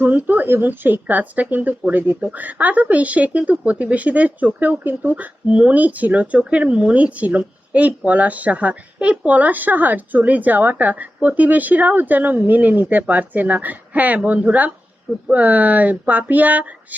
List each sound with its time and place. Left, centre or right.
0.0 s speech: right